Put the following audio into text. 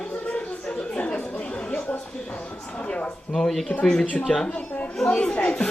Ну, які твої відчуття?